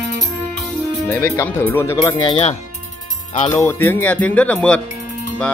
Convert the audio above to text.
Lấy mic cắm thử luôn cho các bác nghe nhá. Alo, tiếng nghe tiếng rất là mượt. Và.